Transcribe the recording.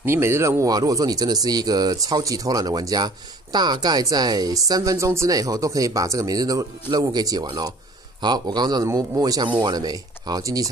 你每日任务啊，如果说你真的是一个超级偷懒的玩家，大概在3分钟之内吼，都可以把这个每日任务给解完哦。好，我刚刚这样子摸摸一下，摸完了没？好，竞技场。